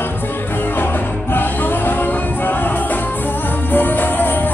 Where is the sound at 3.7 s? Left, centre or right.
Left.